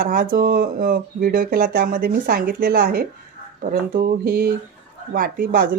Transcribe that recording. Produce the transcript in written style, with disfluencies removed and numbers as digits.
हा जो व्हिडिओ केला त्यामध्ये मी सांगितलेला आहे, परंतु ही वाटी बाजूला.